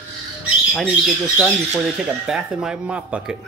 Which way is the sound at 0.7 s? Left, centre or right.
Centre.